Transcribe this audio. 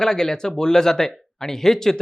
गेल्याचं बोललं जात आहे आणि हे चित्र.